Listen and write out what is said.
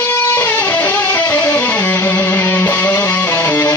(no speech)